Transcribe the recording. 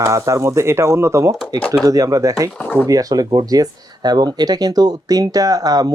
তার মধ্যে এটা অন্যতম। একটু যদি আমরা দেখাই, খুবই আসলে গর্জিয়াস। এবং এটা কিন্তু তিনটা।